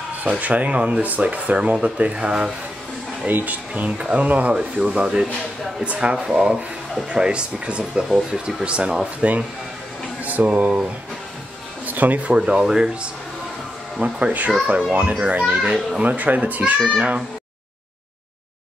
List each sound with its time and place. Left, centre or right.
0.3 s speech: right
3.3 s speech: right
4.6 s speech: centre
6.1 s speech: centre
14.0 s speech: right